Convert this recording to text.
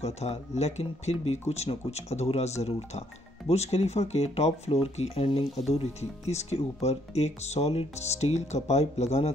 था, लेकिन फिर भी कुछ न कुछ अधूरा ज़रूर था। बुर्ज खलीफा के टॉप फ्लोर की एंडिंग अधूरी थी। इसके ऊपर एक सॉलिड स्टील का पाइप लगाना।